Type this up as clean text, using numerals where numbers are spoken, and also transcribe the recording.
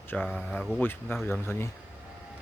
쫙 오고 있습니다. 유람선이.